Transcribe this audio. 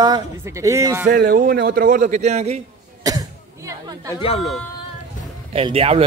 Y se le une otro gordo que tiene aquí. El diablo. El diablo.